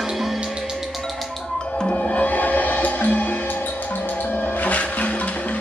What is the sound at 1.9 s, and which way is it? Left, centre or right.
Music, left.